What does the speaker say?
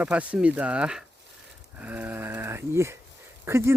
봤습니다. 아, 이게 크진.